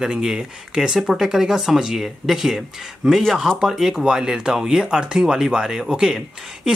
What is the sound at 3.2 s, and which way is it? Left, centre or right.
Speech, centre.